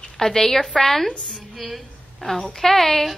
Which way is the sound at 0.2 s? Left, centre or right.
Centre.